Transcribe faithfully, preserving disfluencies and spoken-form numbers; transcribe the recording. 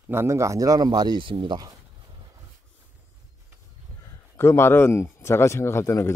낳는 거 아니라는 말이 있습니다. 그 말은 제가 생각할 때는.